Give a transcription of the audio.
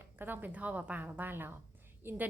ก็ต้องเป็นท่อประปามาบ้านเราอินเทอร์